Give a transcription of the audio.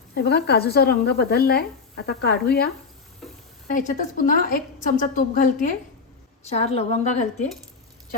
हे बघा, काजूचा रंग बदलला आहे. आता काढूया. ह्याच्यातच पुन्हा 1 चमचा तूप घालते, 4 लवंगा घालते.